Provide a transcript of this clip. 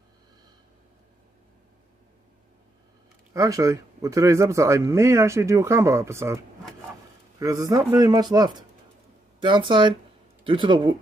Actually, with today's episode, I may actually do a combo episode. Because there's not really much left. Downside, due to the